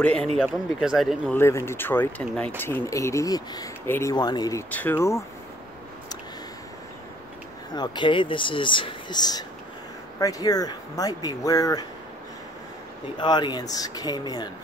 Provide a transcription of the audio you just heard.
To any of them because I didn't live in Detroit in 1980, 81, 82. Okay, this right here might be where the audience came in.